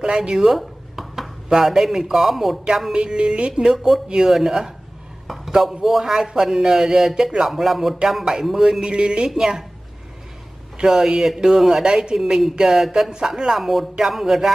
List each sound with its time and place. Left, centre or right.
0.0 s speech: right
0.6 s a sound: centre
1.5 s a man's voice: centre
2.9 s a man's voice: right
10.8 s a man's voice: centre
12.2 s a man's voice: centre